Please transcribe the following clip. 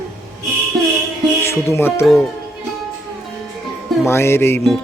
শুধুমাত্র মায়ের এই মূর্তি।